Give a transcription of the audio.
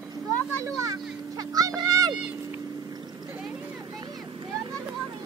दो बॉल हुआ।